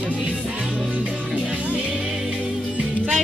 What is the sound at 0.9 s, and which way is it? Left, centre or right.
Music, right.